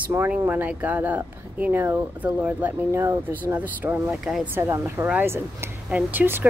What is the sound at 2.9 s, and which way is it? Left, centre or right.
Speech, right.